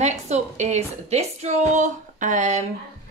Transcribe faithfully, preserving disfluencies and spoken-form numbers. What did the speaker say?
Next up is this drawer. Um,